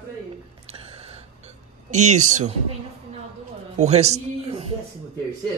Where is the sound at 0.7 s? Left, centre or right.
Centre.